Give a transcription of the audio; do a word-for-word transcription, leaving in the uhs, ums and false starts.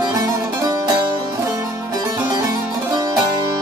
(no speech)